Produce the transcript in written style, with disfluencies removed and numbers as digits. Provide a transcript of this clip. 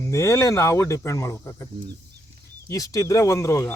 ಮೇಲೆ ನಾವು ಡಿಪೆಂಡ್ ಮಾಡ್ಬೇಕಾಗತ್ತೆ. ಇಷ್ಟಿದ್ರೆ ಒಂದು ರೋಗ.